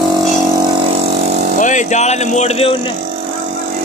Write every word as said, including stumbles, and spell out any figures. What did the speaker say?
ओए जाला ने मोड़ दे उनने।